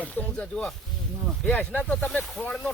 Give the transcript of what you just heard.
તો હું છે જુઓ, ભેંસના તો તમે ખોણનો.